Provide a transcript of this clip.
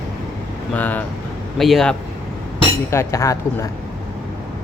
มาไม่เยอะครับ นี่ก็จะ5 ทุ่มแล้ว